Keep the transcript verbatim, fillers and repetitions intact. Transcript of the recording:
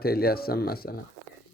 Eləyəsən məsələn.